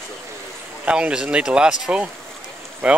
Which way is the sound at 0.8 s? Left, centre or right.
Centre.